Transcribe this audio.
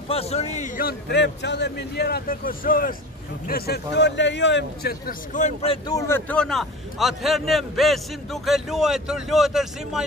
Pasuri janë Trepça dhe minierat e Kosovës. Nëse këto lejojmë që të shkojnë prej durve tona, atëherë ne mbesim duke luajtur lodër si.